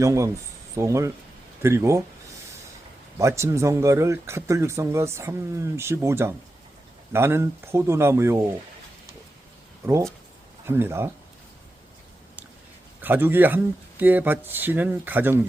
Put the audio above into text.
영광송을 드리고 마침 성가를 카톨릭 성가 35장 나는 포도나무요로 합니다. 가족이 함께 바치는 가정기.